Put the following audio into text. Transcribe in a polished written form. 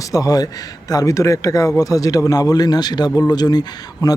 হয়। তার ভিতরে একটা কথা যেটা না বললেই না, সেটা বললো যে উনি ওনার।